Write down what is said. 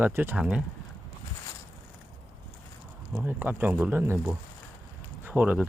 같죠, 장애? 깜짝 놀랐네. 뭐 서울에도.